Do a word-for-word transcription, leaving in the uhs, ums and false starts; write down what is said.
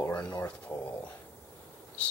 Or a north pole.